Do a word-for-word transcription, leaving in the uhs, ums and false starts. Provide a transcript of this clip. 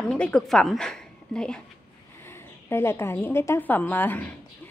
Những cái cực phẩm. Đây. Đây là cả những cái tác phẩm mà.